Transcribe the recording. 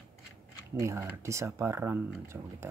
Ini harddisk apa RAM? Coba kita